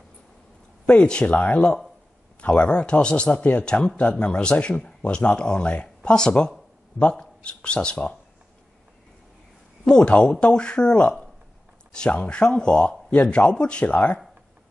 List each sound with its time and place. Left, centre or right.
0.8 s speech: centre
9.8 s speech: centre